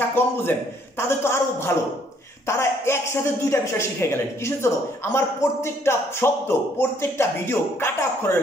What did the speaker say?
কম বুঝেন তাদের তো আরো ভালো, তারা একসাথে দুইটা বিষয় শিখে গেলেন। কিসের জন্য? আমার প্রত্যেকটা শব্দ, প্রত্যেকটা ভিডিও কাটা অক্ষরে।